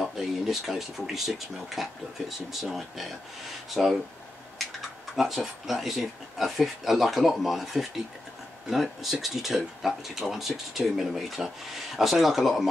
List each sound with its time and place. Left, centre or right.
0.0 s speech: centre
5.1 s speech: centre